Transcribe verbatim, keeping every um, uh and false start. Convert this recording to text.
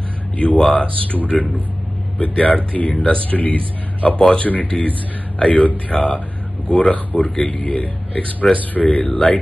युवा, स्टूडेंट, विद्यार्थी, industrialist, opportunities Ayodhya, Gorakhpur के लिए, एक्सप्रेसवे, लाइट।